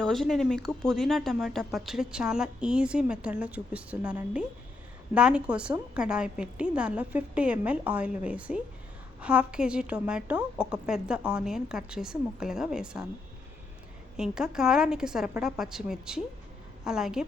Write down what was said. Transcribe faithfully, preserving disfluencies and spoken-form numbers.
రోజు నేను మీకు పుదీనా టమాటా పచ్చడి చాలా ఈజీ మెథడ్లో చూపిస్తున్నానండి. దానికోసం కడాయి పెట్టి దానిలో fifty ML oil వేసి half KG tomato, ఒక పెద్ద ఆనియన్ కట్ చేసి ముక్కలుగా వేసాను. ఇంకా కారానికి సరిపడా పచ్చిమిర్చి, అలాగే.